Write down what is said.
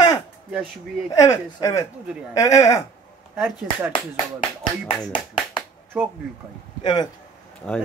Yaşı büyüğe küçüğe saygı. Evet. Budur yani. Evet. Herkes herkes olabilir. Ayıp Aynen. çünkü. Çok büyük ayıp. Evet. Aynen.